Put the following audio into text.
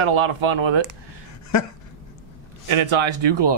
Had a lot of fun with it. And its eyes do glow.